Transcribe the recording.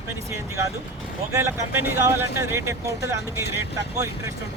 Company CNG కాదు. ఒకవేళ company కావాలంటే రేట్ ఎక్కువ ఉంటుంది, అందుకే రేట్ తక్కువ, ఇంట్రెస్ట్ ఉంటుంది.